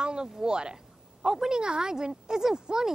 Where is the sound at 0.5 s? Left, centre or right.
Right.